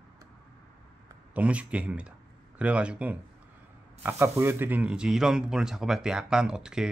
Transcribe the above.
너무 쉽게 힙니다. 그래가지고 아까 보여드린 이제 이런 부분을 작업할 때 약간 어떻게